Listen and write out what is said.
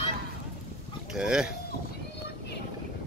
Okay.